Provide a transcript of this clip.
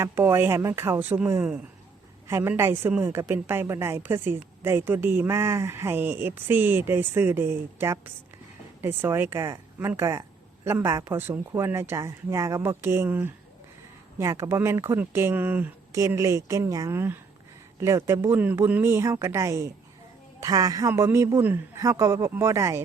ปล่อยให้มันเข้าซุมื้อ ให้มันได้ซุมื้อก็เป็นไปบ่ได้ เพื่อสิได้ตัวดีมาให้เอฟซีได้ซื้อได้จับได้สอยก็มันก็ลำบากพอสมควรนะจ๊ะ ย่าก็บ่เก่ง ย่าก็บ่แม่นคนเก่ง เกณฑ์เลขเกณฑ์หยัง แล้วแต่บุญ บุญมีเฮาก็ได้ ถ้าเฮาบ่มีบุญเฮาก็บ่ได้